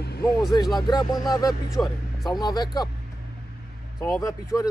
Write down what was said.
90 la grabă n-avea picioare sau n-avea cap. Sau avea picioare.